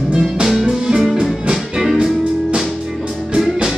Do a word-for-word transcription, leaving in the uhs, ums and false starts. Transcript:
(no speech)